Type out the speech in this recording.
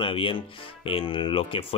Bien en lo que fue.